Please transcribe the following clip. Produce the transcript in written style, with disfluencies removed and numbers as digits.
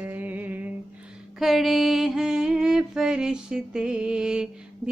खड़े हैं फरिश्ते।